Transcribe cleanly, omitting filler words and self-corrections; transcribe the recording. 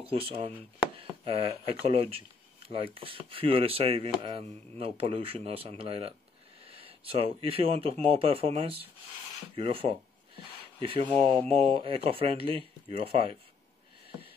Focus on ecology, like fuel saving and no pollution or something like that. So if you want more performance, Euro 4. If you're more eco-friendly, Euro 5.